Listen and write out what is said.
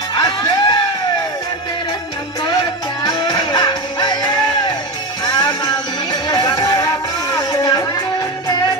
Asik. Terus nyambut gawe. Ayo.